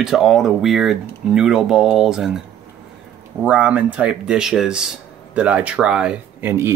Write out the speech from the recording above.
To all the weird noodle bowls and ramen type dishes that I try and eat.